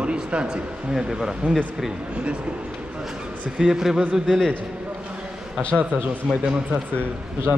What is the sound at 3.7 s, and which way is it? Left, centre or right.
Speech, centre.